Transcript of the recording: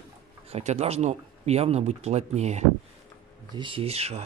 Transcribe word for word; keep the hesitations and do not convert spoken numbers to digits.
Хотя должно явно быть плотнее. Здесь есть шар.